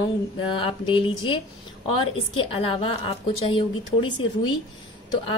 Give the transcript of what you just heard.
आप ले लीजिए। और इसके अलावा आपको चाहिए होगी थोड़ी सी रुई, तो आप।